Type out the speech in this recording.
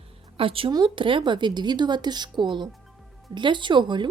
А чому треба відвідувати школу? Для чого